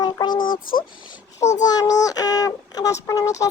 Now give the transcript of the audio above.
Role করে নিয়েছি। ফ্রিজে আমি 10-15 মিনিট।